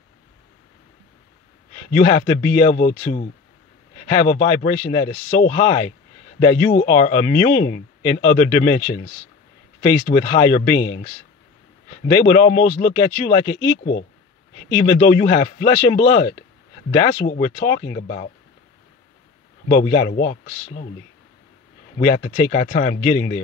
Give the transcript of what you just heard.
You have to be able to have a vibration that is so high that you are immune in other dimensions, faced with higher beings. They would almost look at you like an equal, even though you have flesh and blood. That's what we're talking about. But we got to walk slowly. We have to take our time getting there.